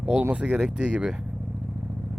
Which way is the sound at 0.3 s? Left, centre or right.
Centre.